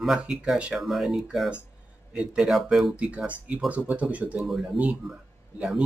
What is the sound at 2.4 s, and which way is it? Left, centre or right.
Speech, centre.